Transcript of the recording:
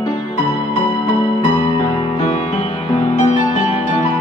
(no speech)